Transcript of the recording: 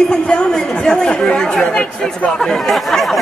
Ladies and gentlemen, Jillian Weller. That's about me.